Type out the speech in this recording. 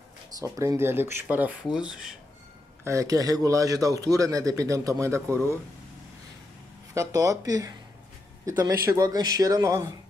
Só prender ali com os parafusos. Aí aqui é a regulagem da altura, né? Dependendo do tamanho da coroa. Fica top. E também chegou a gancheira nova.